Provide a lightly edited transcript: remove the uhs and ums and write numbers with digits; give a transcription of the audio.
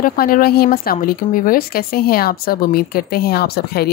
रहमानिर्रहीम। अस्सलाम वालेकुम व्यूअर्स, कैसे हैं आप सब? उम्मीद करते हैं आप सब खैरियत।